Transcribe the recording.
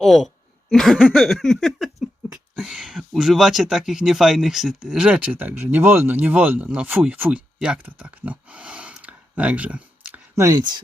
O! Używacie takich niefajnych rzeczy, także nie wolno, nie wolno. No fuj, fuj, jak to tak, no. Także, no nic.